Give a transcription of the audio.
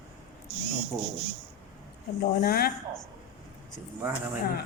โอ้โห เรียบร้อยนะ ถึงว่าทำไม